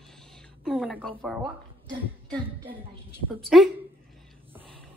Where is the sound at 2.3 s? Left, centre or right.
Centre.